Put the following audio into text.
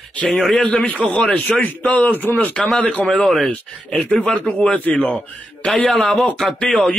Señorías de mis cojones, sois todos unos camá de comedores. Estoy fartu de decilo. Calla la boca, tío.